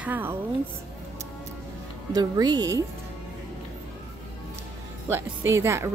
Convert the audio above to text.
Towels. The wreath. Let's see, that.